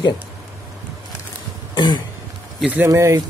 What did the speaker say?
है, इसलिए मैं।